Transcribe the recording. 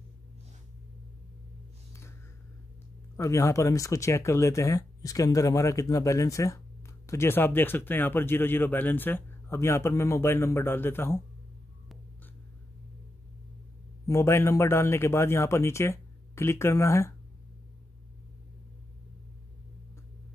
अब यहाँ पर हम इसको चेक कर लेते हैं इसके अंदर हमारा कितना बैलेंस है। तो जैसा आप देख सकते हैं यहाँ पर 00 बैलेंस है। अब यहाँ पर मैं मोबाइल नंबर डाल देता हूँ। मोबाइल नंबर डालने के बाद यहाँ पर नीचे क्लिक करना है।